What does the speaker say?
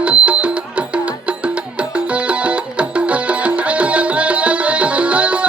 என் கண்ணிய மழை பெய்து.